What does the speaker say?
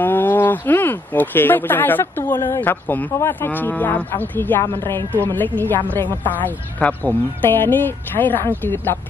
โอเค ไม่ตายสักตัวเลย ครับผม เพราะว่าถ้าฉีดยาบางทียามันแรงตัวมันเล็กนี้ยามันแรงมันตาย ครับผม แต่นี่ใช้รางจืดดับ